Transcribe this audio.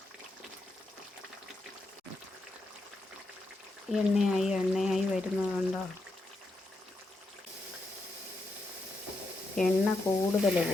എണ്ണയായി എണ്ണയായി വരുന്നത് കണ്ടോ? എണ്ണ കൂടുതൽ.